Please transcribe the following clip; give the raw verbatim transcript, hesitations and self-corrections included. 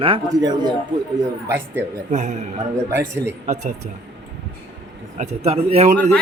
না? প্রতিটা ওই যে ওই যে বাইশতে হ্যাঁ, হ্যাঁ। মানে ওই ভাইয়ের ছেলে। আচ্ছা আচ্ছা আচ্ছা, তার এখন।